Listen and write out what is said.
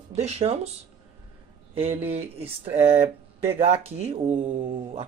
Deixamos ele pegar aqui a